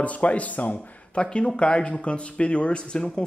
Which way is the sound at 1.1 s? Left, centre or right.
Left.